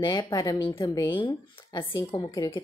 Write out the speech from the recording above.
Né, para mim também, assim como creio que.